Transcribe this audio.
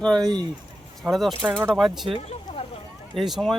এই 10:30 11টা বাজছে এই সময়।